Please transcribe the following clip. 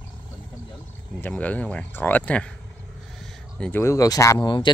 Bình 150. 150 các bạn, cỏ ít nha. Thì chủ yếu rau sam không chứ.